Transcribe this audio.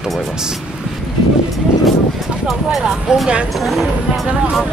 と思います。